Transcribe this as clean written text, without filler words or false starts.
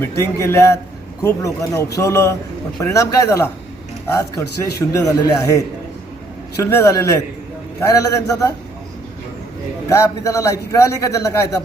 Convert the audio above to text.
Meeting केल्यात, खूप लोकांना उपसवलं, पण परिणाम काय झाला? आज खडसे शून्य झालेले आहेत, शून्य झालेले आहेत. काय राहिलं त्यांचं आता? काय आपली त्यांना लायकी कळाली का त्यांना? काय आता?